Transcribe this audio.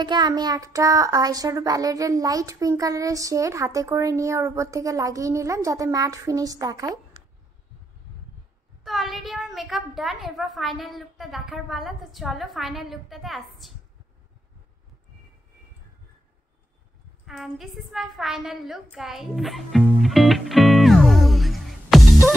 থেকে আমি একটা আইশ্যাডো প্যালেটের লাইট পিঙ্ক কালারের শেড হাতে করে নিয়ে ওর উপর থেকে লাগিয়ে নিলাম, যাতে ম্যাট ফিনিশ দেখায়। তো অলরেডি আমার মেকআপ ডান, এরপর ফাইনাল লুকটা দেখার পালা। তো চলো ফাইনাল লুকটাতে আসছি। And this is my final look, guys.